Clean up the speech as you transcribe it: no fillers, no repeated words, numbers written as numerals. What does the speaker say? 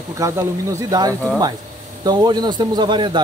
Por causa da luminosidade e tudo mais. Então hoje nós temos a variedade.